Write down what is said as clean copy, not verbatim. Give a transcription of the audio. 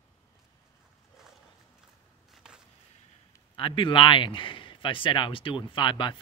I'd be lying if I said I was doing 5x5.